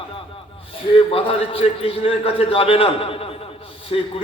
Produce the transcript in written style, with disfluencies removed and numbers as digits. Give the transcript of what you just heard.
সে বাধা দিচ্ছে, কৃষ্ণের কাছে যাবে না। সে।